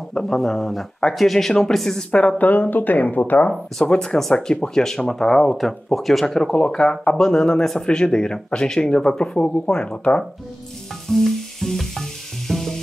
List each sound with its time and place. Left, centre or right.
0.1 s speech: centre
2.0 s speech: left
2.3 s speech: left
3.8 s speech: centre
11.1 s sizzle: centre